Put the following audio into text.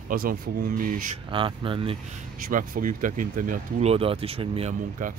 Azon fogunk mi is átmenni, és meg fogjuk tekinteni a túloldalt is, hogy milyen munkák.